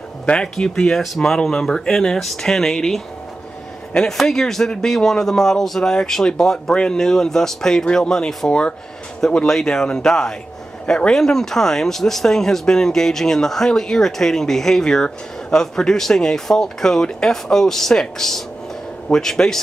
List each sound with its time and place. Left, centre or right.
0.3 s speech: centre